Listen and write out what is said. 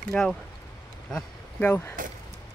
Go. Huh? Go.